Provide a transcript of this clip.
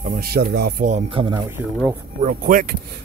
I'm gonna shut it off while I'm coming out here real, real quick.